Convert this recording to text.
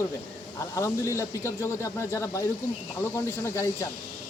করবেন। আর আলহামদুলিল্লাহ, pick up জগতে আপনারা যারা এরকম ভালো কন্ডিশনের গাড়ি চান।